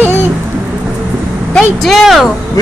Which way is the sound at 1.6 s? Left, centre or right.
Centre.